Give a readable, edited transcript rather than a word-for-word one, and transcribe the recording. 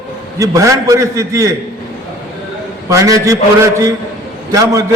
जी भयान परिस्थिती आहे पाण्याची, पुराची, त्यामध्ये.